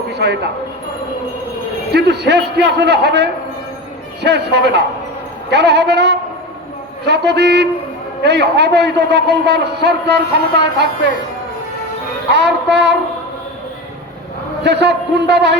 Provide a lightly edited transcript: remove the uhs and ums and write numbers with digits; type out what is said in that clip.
বিষয় এটা। কিন্তু শেষ কি আসলে হবে? শেষ হবে না। কেন হবে না? যতদিন এই অবৈধ দখলদার সরকার ক্ষমতায় থাকবে আর তার যেসব গুন্ডা বাহিনী।